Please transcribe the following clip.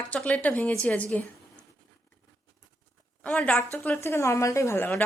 চকলেটটা ভেঙেছি আজকে। আমার ডার্ক চকলেট থেকে নর্মালটাই ভালো লাগে।